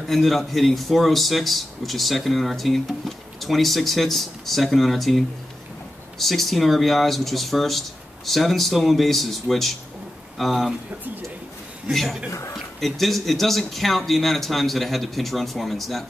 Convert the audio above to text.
Ended up hitting .406, which is second on our team. 26 hits, second on our team. 16 RBIs, which was first. 7 stolen bases, which, yeah, it doesn't count the amount of times that I had to pinch run for him. It's that.